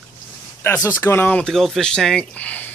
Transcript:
That's what's going on with the goldfish tank.